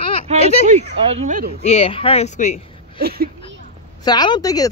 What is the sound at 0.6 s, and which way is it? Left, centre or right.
Speech, right.